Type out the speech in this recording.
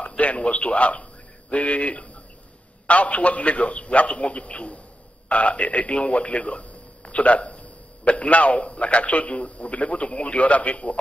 Then was to have the outward Lagos, we have to move it to inward Lagos. So that, but now, like I told you, we've been able to move the other vehicle.